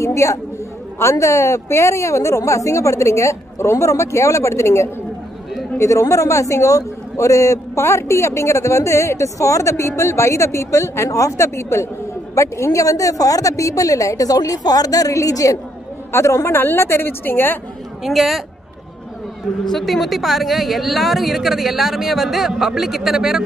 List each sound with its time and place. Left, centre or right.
0.0 s a sound: left
0.9 s a man's voice: left
16.1 s a woman's voice: left
16.5 s a woman's voice: left
18.0 s a woman's voice: centre
19.7 s a woman's voice: centre